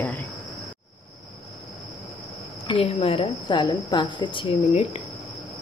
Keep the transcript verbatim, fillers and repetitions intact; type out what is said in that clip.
है। ये हमारा सालन पाँच से छः मिनट।